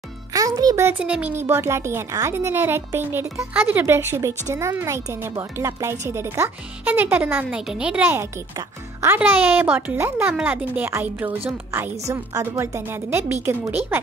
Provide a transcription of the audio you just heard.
Angry ബേർഡ്സിന്റെ mini ബോട്ടിലായിട്ട് ചെയ്യാൻ ആദ്യം തന്നെ റെഡ് പെയിൻറ്റ് എടുത്ത് അതൊരു ബ്രഷ് ഉപയോഗിച്ചിട്ട് നന്നായിട്ട് തന്നെ ബോട്ടിൽ അപ്ലൈ ചെയ്തെടുക്കുക. എന്നിട്ടത് നന്നായിട്ട് തന്നെ ഡ്രൈ ആക്കി എടുക്കുക. ആ ഡ്രൈ ആയ ബോട്ടിലിൽ നമ്മൾ അതിന്റെ ഐബ്രോസും ഐസും അതുപോലെ തന്നെ അതിന്റെ ബീക്കും കൂടി.